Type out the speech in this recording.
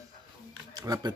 Lapen.